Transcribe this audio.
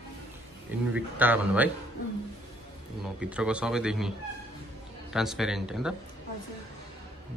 इन्भिक्टा भन्नुभयो है। भित्रको सबै देख्ने, ट्रान्सपेरेन्ट होइन त? हजुर।